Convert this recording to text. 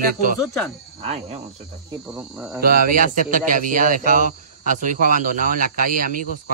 Todavía acepta que había dejado a su hijo abandonado en la calle, amigos.